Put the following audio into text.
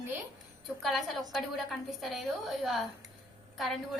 చుక్కలు అసలు ఒక్కటి కూడా కనిపిస్తలేదు. ఇక కరెంట్ కూడా.